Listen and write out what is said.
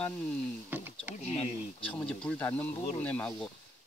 조금만 처음 이제 불 닿는 부분에 하고.